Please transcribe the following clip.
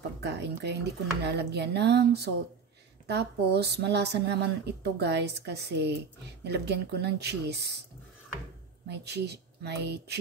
Pagkain. Kaya hindi ko nilalagyan ng salt. Tapos, malasa na naman ito, guys, kasi nilagyan ko ng cheese. May cheese.